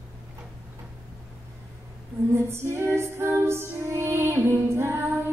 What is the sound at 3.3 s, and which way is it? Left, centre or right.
Female singing, right.